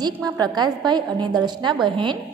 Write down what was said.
નજીકમાં પ્રકાશભાઈ અને દર્શનાબહેન.